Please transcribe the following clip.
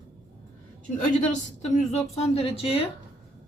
Şimdi önceden ısıttığım 190 dereceye.